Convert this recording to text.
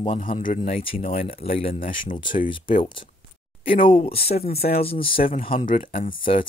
189 Leyland National 2s built. In all, 7,730.